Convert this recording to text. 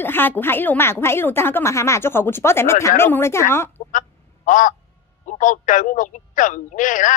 Has kuv hais ib lus mas, kuv hais ib lus tag koj mam has mas, rau qhov kuv tsis paub tias mej tham mej moog li cas os. Kuv npau taws hnub no kuv tsawm nej na.